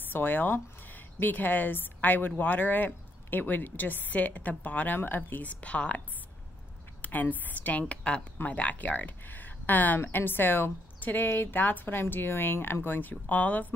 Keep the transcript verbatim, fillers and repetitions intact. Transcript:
Soil because I would water it. It would just sit at the bottom of these pots and stank up my backyard. Um, and so today, that's what I'm doing. I'm going through all of